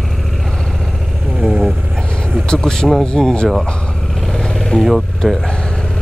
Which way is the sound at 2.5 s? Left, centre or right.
Centre.